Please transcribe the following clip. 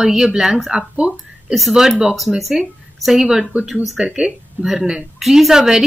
और ये ब्लैंक्स आपको इस वर्ड बॉक्स में से सही वर्ड को चूज करके भरना है। Trees are very